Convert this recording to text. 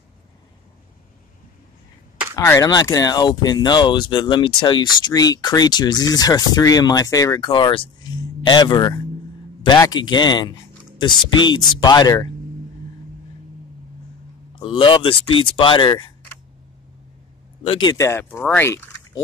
Alright, I'm not going to open those, but let me tell you, Street Creatures. These are three of my favorite cars ever. Back again, the Speed Spider. I love the Speed Spider. Look at that bright